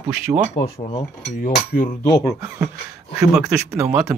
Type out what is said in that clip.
Puściło? Poszło, no. Jo pierdolę. Chyba ktoś pneumatem.